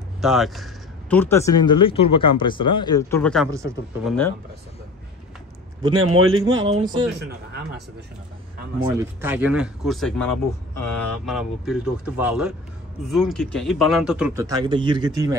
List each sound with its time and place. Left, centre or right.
0.2 s speech: centre
3.4 s speech: centre
4.0 s speech: centre
5.8 s a man's voice: centre
6.1 s speech: right
6.7 s speech: centre
7.2 s speech: right
8.8 s speech: centre